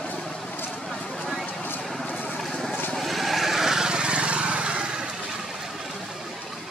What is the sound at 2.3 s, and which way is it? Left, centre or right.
Vehicle, centre.